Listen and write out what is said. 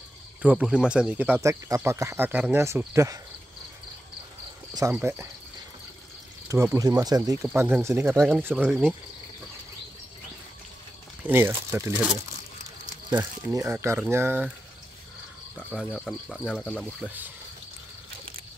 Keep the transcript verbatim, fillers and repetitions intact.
dua puluh lima sentimeter. Kita cek apakah akarnya sudah sampai dua puluh lima sentimeter ke panjang sini, karena kan seperti ini. Ini ya, bisa dilihat ya. Nah, ini akarnya, tak nyalakan, tak nyalakan lampu flash.